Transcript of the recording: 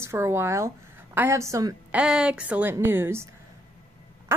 For a while. I have some excellent news.